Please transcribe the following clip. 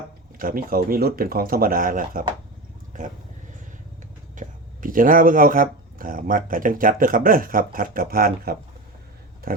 ก็มีเขามีรุดเป็นของธรรมดาแหละครับ ครับ ก็พิจารณาเบิ่งเอาครับถ้ามักก็จังจัดเด้อครับเด้อครับขัดกับพานครับ ทาง